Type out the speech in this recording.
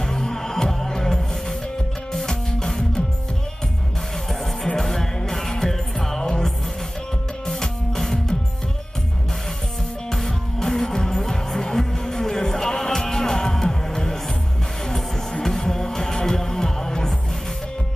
Virus that's killing off its host. We've been watching you with all of our eyes. What you poke out your mouth.